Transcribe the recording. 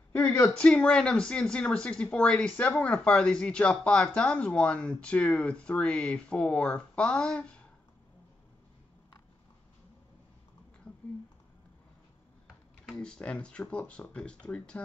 Here we go, Team Random CNC number 6487. We're going to fire these each off 5 times. 1, 2, 3, 4, 5. Copy, paste, and it's triple up, so it pastes 3 times.